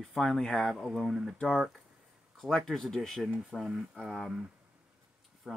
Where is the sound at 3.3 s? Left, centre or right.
Centre.